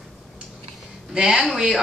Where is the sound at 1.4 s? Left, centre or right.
Centre.